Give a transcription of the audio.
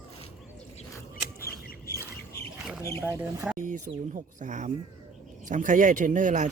ตัวเดิมรายเดิมครับ 063 สามขยายเทรนเนอร์ลาย